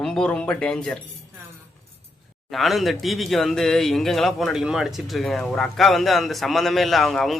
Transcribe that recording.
ரொம்ப ரொம்ப டேஞ்சர். நானும் இந்த டிவிக்கு வந்து எங்கெங்கெல்லாம் ஃபோன் அடிக்கணுமோ அடிச்சிட்டு இருக்கேன். ஒரு அக்கா வந்து அந்த சம்மந்தமே இல்லை, அவங்க.